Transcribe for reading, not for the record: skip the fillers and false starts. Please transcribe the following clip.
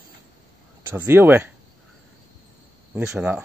Tha viau e. Ni hranah.